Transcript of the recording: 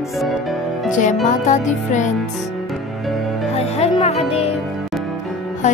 Jai Mata Di friends. Har Har Mahadev.